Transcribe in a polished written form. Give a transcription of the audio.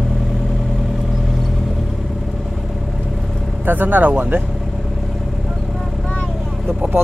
Estás a andar aonde? Do Popó.